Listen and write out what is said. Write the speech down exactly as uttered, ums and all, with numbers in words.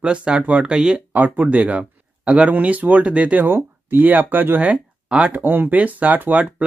Plus साठ वाट का ये आउटपुट देगा। अगर उन्नीस वोल्ट देते हो तो ये आपका जो है आठ ओम पे साठ वाट।